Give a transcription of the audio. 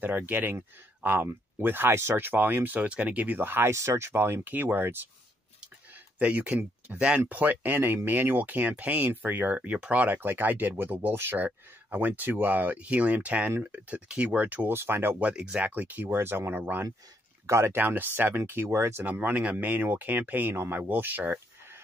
that are getting with high search volume. So it's going to give you the high search volume keywords that you can then put in a manual campaign for your product, like I did with a wolf shirt. I went to Helium 10, to the keyword tools, find out what exactly keywords I want to run, got it down to 7 keywords, and I'm running a manual campaign on my wolf shirt.